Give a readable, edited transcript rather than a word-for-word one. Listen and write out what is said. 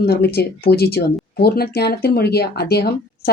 നിർമ്മിച്ച് പൂജിച്ചു വന്നു. പൂർണ്ണജ്ഞാനത്തിൽ മുഴുകിയ അദ്ദേഹം.